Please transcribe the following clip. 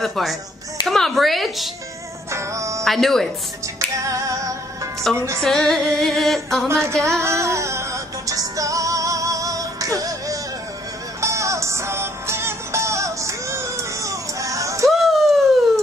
Other part. Come on, bridge. I knew it. Oh my God. Woo!